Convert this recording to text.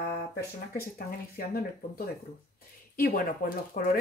personas que se están iniciando en el punto de cruz. Y bueno, pues los colores.